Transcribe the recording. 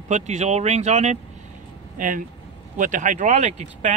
Put these O-rings on it, and with the hydraulic expansion.